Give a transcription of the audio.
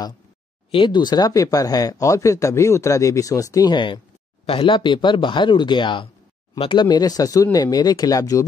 ये दूसरा पेपर है। और फिर तभी उत्तरा देवी सोचती हैं, पहला पेपर बाहर उड़ गया, मतलब मेरे ससुर ने मेरे खिलाफ जो।